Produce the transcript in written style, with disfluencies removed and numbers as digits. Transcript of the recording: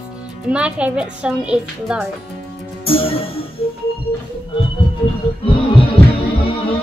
And my favourite song is Low.